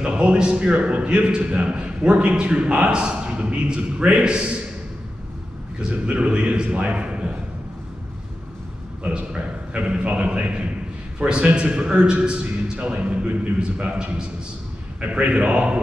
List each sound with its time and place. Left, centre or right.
0.0 s a man's voice: right
5.8 s a man's voice: right
9.0 s a man's voice: right
15.0 s a man's voice: right